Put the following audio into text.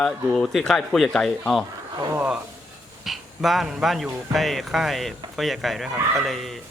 อยู่ที่ค่ายผู้ใหญ่ไก่เอา ก็ บ้านอยู่ใกล้ค่ายพ่อใหญ่ไก่ด้วยครับ ก็เลย